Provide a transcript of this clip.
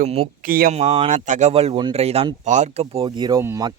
முக்கியமான தகவல் ஒன்றை தான் பார்க்க போகிறோம்.